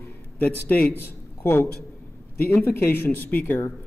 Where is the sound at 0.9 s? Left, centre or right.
Left.